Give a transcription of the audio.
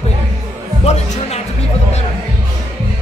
But it turned out to be for the better.